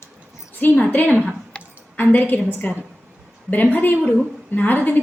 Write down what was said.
శ్రీమాత్రే నమః. అందరికీ నమస్కారం. బ్రహ్మదేవుడు నారదుని.